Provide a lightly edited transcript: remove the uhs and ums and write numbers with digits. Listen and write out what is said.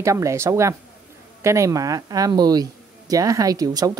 206 g. Cái này mã A10, giá 2.600.000.